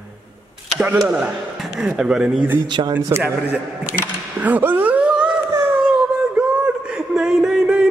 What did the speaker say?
I've got an easy chance of. Oh my God! नहीं नहीं नहीं।